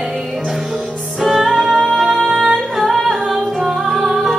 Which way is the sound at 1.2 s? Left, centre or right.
Centre.